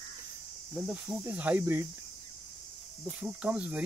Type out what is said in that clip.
When the fruit is hybrid, the fruit comes very